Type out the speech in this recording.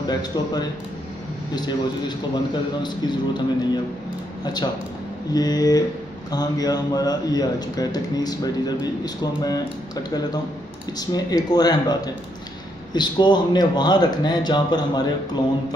Desktop पर है, ये सेव हो चुकी है। इसको बंद कर देता हूँ, इसकी ज़रूरत हमें नहीं है अब। अच्छा, ये कहाँ गया हमारा, ये आ चुका है techniques bye teacher भी। इसको मैं कट कर लेता हूँ। इसमें एक और अहम बात है, इसको हमने वहाँ रखना है जहाँ पर हमारे क्लोन।